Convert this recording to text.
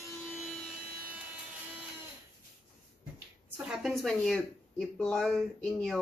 That's what happens when you blow in your